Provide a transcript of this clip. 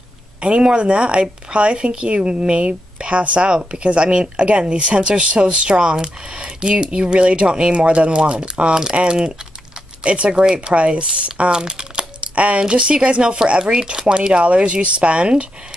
Any more than that, I probably think you may pass out because, I mean, again, these scents are so strong. You really don't need more than one. And it's a great price. And just so you guys know, for every $20 you spend,